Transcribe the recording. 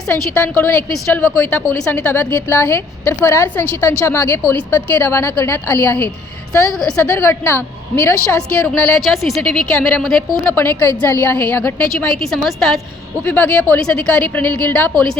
संशयितांकडून एक पिस्टल व कोयता पोलिसांनी ताब्यात घेतला आहे, तर फरार संशयितांच्या मागे पोलीस पथके रवाना करण्यात आली आहेत. सदर घटना मिरज शासकीय रुग्णालयाच्या CCTV कॅमेऱ्यामध्ये पूर्णपणे कैद झाली आहे. या घटनेची माहिती समजताच उपविभागीय पोलीस अधिकारी प्रणील गिल्डा, पोलीस.